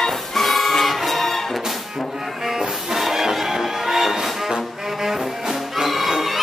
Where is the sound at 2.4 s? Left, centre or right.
Centre.